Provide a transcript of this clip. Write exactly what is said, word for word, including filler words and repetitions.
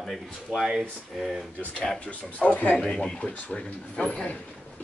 Maybe twice and just capture some stuff. Okay. Maybe. One quick swig and Okay.